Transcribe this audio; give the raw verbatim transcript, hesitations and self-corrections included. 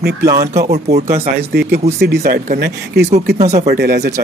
अपने प्लांट का और पॉट का साइज देख के खुद से डिसाइड करना है कि इसको कितना सा फर्टिलाइजर चाहिए।